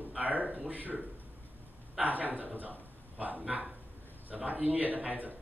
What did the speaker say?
而不是大象怎么走？缓慢，什么音乐的拍子？